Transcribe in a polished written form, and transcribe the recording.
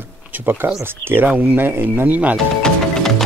Chupacabras, que era un animal.